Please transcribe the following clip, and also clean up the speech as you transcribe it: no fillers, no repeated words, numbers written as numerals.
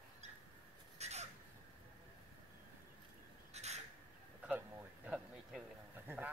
ខឹងមួយខឹងមិនជឿហ្នឹង។